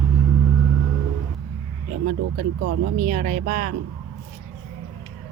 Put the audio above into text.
เดี๋ยวมาดูกันก่อนว่ามีอะไรบ้าง